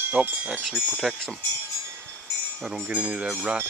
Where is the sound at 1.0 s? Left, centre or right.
Centre.